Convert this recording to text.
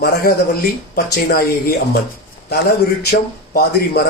மரகதவல்லி பச்சை நாயகி அம்மன். தல விருட்சம் பாதிரி மரம்.